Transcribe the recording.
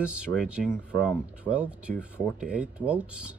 Ranging from 12 to 48 volts.